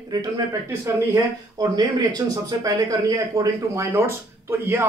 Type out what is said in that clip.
Return में practice करनी है और नेम रिएक्शन सबसे पहले करनी है according to my notes. तो ये।